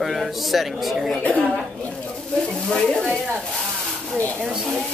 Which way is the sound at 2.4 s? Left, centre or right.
Centre.